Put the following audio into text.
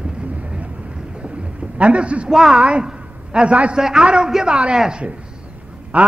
And this is why, as I say, I don't give out ashes.